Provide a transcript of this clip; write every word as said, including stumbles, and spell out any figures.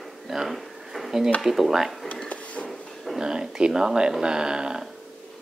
Đó. Thế nhưng cái tủ lạnh đấy, thì nó lại là.